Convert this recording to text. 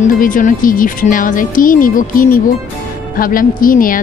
বান্ধবীর জন্য কি গিফট নেওয়া যায়, কি নিব কি নিব ভাবলাম কি নেওয়া।